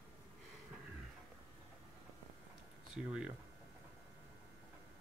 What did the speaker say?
Sigo io.